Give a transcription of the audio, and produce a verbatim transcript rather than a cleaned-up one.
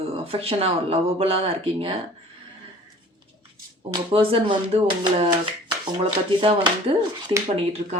அஃபெக்ஷனாக, ஒரு லவ்வபுளாக தான் இருக்கீங்க. உங்கள் பர்சன் வந்து உங்களை உங்களை பற்றி தான் வந்து திங்க் பண்ணிக்கிட்டு இருக்காங்க.